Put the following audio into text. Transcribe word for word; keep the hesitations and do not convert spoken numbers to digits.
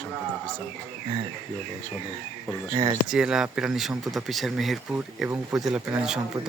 সম্পদ অফিসার। হ্যাঁ হ্যাঁ জেলা প্রাণী সম্পদ অফিসার মেহেরপুর এবং উপজেলা প্রাণী সম্পদ।